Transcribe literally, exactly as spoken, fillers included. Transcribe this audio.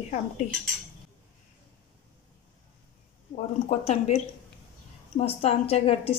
आमटी, वरून कोथिंबीर. मस्त आमच्या घरची.